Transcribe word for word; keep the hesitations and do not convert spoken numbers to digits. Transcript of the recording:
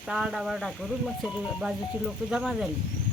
आरडाओरडा करून मग सगळी बाजूची लोक जमा झाली.